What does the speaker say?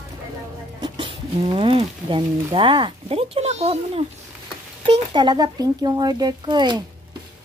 Ganda. Diretso na, kuha mo na. Pink talaga. Pink yung order ko eh.